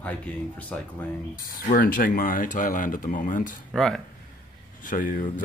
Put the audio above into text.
Hiking, for cycling. We're in Chiang Mai, Thailand at the moment. Right. Show you.